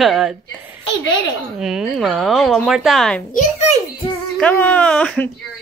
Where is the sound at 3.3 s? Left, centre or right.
Left.